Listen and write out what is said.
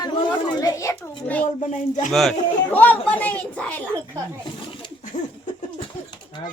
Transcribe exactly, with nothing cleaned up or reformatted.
એટલું નહીં. રોલ બનાવીને જાય. બસ. રોલ બનાવીને જાયલા.